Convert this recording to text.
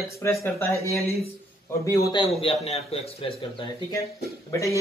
Express करता है ए alleles, और बी होता है वो भी अपने आप को एक्सप्रेस करता है, ठीक है। तो बेटा ये।